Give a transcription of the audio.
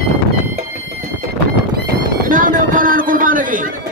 انعام ڏيو پهلوان قربان کي.